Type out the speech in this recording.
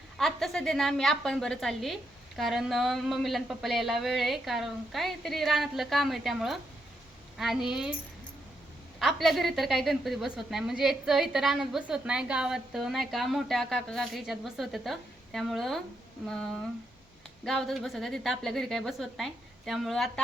आत्ता सध्या ना मी आपण बरं चालली, कारण मम्मीला आणि पप्पाला यायला वेळ आहे, कारण काहीतरी रानातलं काम आहे त्यामुळं. आणि आपल्या घरी तर काही गणपती बसवत नाही, म्हणजे इथं रानात बसवत नाही, गावात नाही का मोठ्या काका काका ह्याच्यात बसवतात, त्यामुळं मग गावातच बसवतात, तिथं आपल्या घरी काही बसवत नाही. त्यामुळं आता.